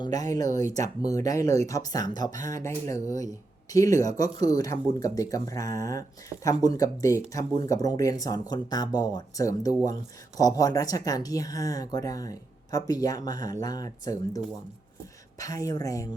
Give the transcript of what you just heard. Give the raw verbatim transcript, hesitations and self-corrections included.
ได้เลย จับมือได้เลย top สาม top ห้าได้เลย ที่เหลือก็คือทำบุญกับเด็กกำพร้าทำบุญกับเด็กทำบุญกับโรงเรียนสอนคนตาบอด เสริมดวง ขอพรรัชกาลที่ ห้า ก็ได้ พระปิยมหาราชเสริมดวง ไพ่แรง